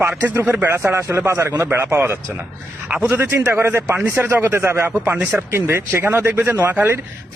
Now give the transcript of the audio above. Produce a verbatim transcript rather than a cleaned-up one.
Parties গ্রুপের বেড়া ছাড়া আসলে বাজারে কোনো বেড়া পাওয়া যাচ্ছে না। আপু যদি চিন্তা করে যে ফার্নিচার জগতে যাবে, আপু ফার্নিচার কিনবে, সেখানেও দেখবে যে নোয়াখালীর।